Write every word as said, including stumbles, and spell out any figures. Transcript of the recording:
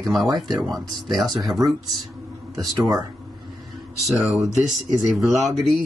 My wife there once. They also have Roots, the store. So this is a vloggity.